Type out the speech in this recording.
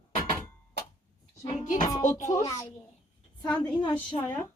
Şimdi git otur. Sen de in aşağıya.